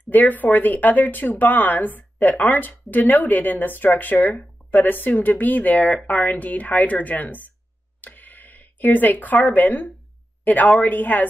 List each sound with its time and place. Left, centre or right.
0.1 s speech: left
8.0 s a sound: left
10.4 s a woman's voice: left